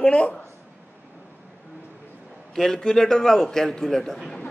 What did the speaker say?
કોણ? કેલ્ક્યુલેટર લાવો, કેલ્ક્યુલેટર.